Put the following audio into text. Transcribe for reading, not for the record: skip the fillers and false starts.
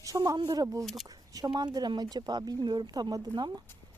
Şamandıra bulduk. Şamandıra mı acaba bilmiyorum tam adını ama.